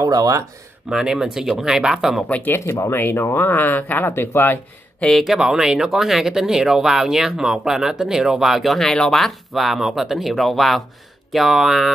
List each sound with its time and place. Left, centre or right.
0.0 s speech: right
0.8 s speech: centre
2.2 s speech: left
2.5 s speech: left
4.1 s speech: left
5.2 s speech: centre